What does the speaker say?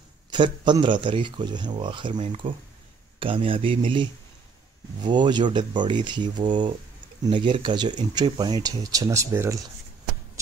फिर 15 तारीख को जो है वो आखिर में इनको कामयाबी मिली। वो जो डेथ बॉडी थी वो नगर का जो एंट्री पॉइंट है छनस बैरल।